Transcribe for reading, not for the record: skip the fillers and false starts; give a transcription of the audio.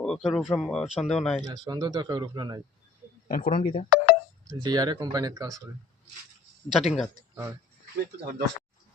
কারোর উপরে সন্দেহ নাই? না, সন্দেহ তো কেউর উপরে নাই। এখন করুন কিতা? ডিআরএ কোম্পানির কাজ করে। জাটিঙ্গাত। হয়।